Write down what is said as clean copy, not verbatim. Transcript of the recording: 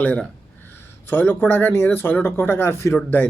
এরা 6 লক্ষ টাকা নিয়ে 6 লক্ষ টাকা আর ফেরত দেয়।